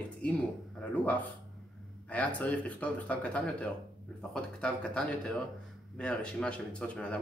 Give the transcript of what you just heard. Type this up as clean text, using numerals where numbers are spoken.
יתאימו על הלוח, היה צריך לכתוב בכתב קטן יותר, לפחות כתב קטן יותר מהרשימה של מצוות שבן אדם.